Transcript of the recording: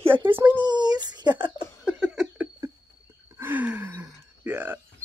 Yeah, here's my knees. Yeah. Yeah.